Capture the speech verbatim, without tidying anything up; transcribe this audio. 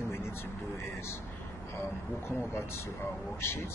We need to do is um, we'll come over to our worksheet.